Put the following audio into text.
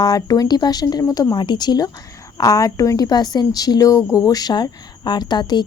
আর 20%-এর মতো মাটি ছিল, আর 20% ছিল গোবর সার, আর তাতে।